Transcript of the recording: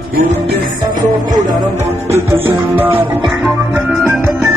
Görünce santo ularım. Tutuşumlar.